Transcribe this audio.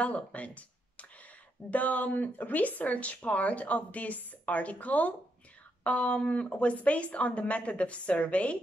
Development. The research part of this article was based on the method of survey.